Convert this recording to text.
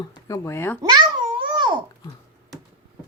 이거 뭐예요? 나무.